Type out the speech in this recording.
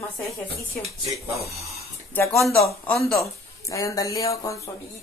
A hacer ejercicio. Sí, vamos. Ya condo, hondo. Ahí anda el Leo con su amiguito.